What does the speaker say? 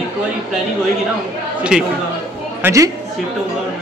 एक बारी प्लानिंग होएगी ना। ठीक है। हाँ जी। शिफ्ट होऊंगा।